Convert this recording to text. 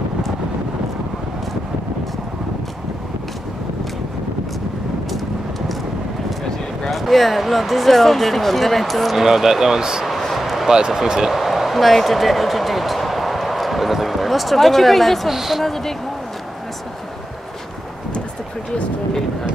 Yeah, no, these are all dead ones. Then I throw them. No, that one's flies, I think it. No, it did. There's nothing there. Why'd you Most of them are alive. bring this one? This one has a big hole. That's okay. That's the prettiest one.